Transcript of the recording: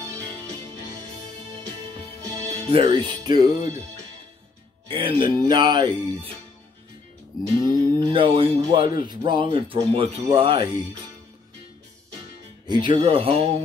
There he stood in the night, knowing what is wrong and from what's right. He took her home.